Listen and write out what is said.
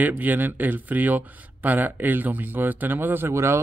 Viene el frío para el domingo. Tenemos asegurado.